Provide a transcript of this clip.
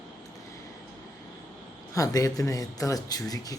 അദ്ദേഹത്തിനെ എത്ര ചുരുക്കി.